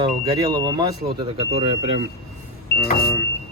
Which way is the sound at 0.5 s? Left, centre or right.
Centre.